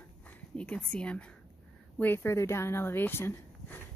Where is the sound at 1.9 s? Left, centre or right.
Left.